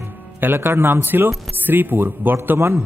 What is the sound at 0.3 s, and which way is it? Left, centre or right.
A man's voice, right.